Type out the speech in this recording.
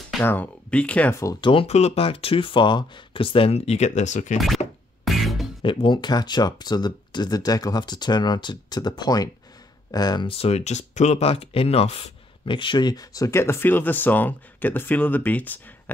Now, be careful. Don't pull it back too far, because then you get this, okay? It won't catch up, so the deck will have to turn around to the point. So just pull it back enough. Make sure you... So get the feel of the song, get the feel of the beat.